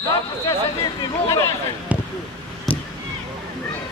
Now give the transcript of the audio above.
Naprijed se digni, Vule!